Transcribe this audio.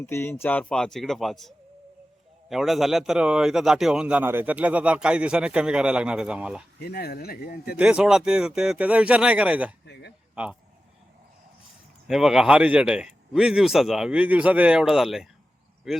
3, 4, 5, इकडे 5, एवढ्या झाल्या तर इथं दाटी होऊन जाणार आहे. त्यातल्याच आता काही दिवसांनी कमी करायला लागणार आहेत आम्हाला. हे नाही झालं ना हे आणि ते सोडा, ते ते त्याचा विचार नाही करायचा. हे काय? हा, हे बघा, हा रिझल्ट आहे 20 दिवसाचा. 20 दिवसात हे एवढा झालंय. 20.